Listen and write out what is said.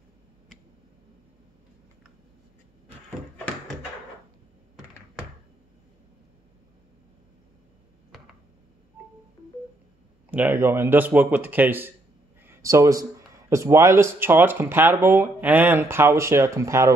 There you go, and does work with the case. So it's wireless charge compatible and PowerShare compatible.